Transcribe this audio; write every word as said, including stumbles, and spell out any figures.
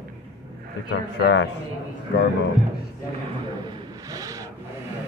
TikTok trash. Garbo.